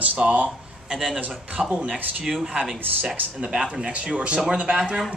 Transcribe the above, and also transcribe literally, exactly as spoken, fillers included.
Stall, and then there's a couple next to you having sex in the bathroom next to you or somewhere in the bathroom.